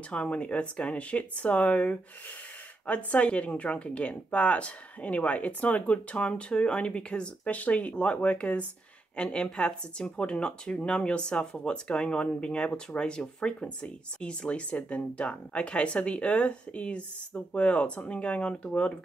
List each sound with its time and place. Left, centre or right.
0.1 s speech: left
7.4 s speech: left